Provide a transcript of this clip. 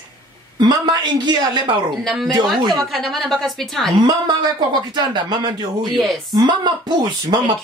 Mama ingia labor room, Na mme wake ndio huyu. Wakaandamana mpaka hospitali. Mama wekwa kwa kitanda, mama ndio huyu. Mama push, mama.